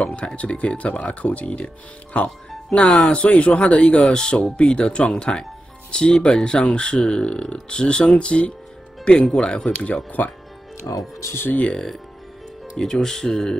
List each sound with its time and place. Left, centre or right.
0.0 s speech: left
10.2 s speech: left
10.9 s speech: left
11.7 s speech: centre